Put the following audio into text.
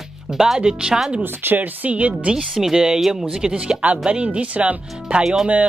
بعد چند روز چرسی یه diss می‌ده، یه موزیک diss که اولین diss رم پیام.